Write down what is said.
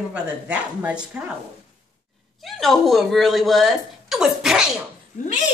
My brother that much power. You know who it really was. It was Pam. Me?